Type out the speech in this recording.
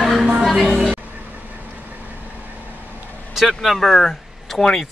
Tip number 23.